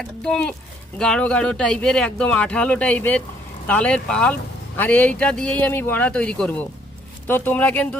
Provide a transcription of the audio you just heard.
একদম গাঢ় গাঢ় টাইপের, একদম আঠালো টাইপের তালের পাল্প। আর এইটা দিয়েই আমি বড়া তৈরি করব। তো তোমরা কিন্তু